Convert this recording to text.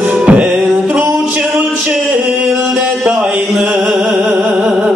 Pentru cerul cel de taină.